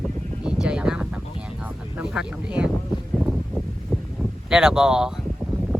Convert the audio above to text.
ดีใจนำ น้ำพักน้ำแฮงเฮาครับ น้ำพักน้ำแฮง แล้วล่ะบ่